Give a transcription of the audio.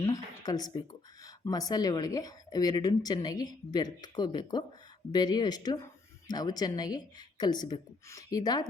ಕಲಿಸ್ಬೇಕು. ಮಸಾಲೆ ಒಳಗೆ ಅವೆರಡನ್ನೂ ಚೆನ್ನಾಗಿ ಬೆರೆತ್ಕೋಬೇಕು. ಬೆರೆಯೋಷ್ಟು ನಾವು ಚೆನ್ನಾಗಿ ಕಲಿಸ್ಬೇಕು. ಇದಾದ.